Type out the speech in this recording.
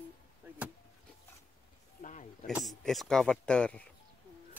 Excavator.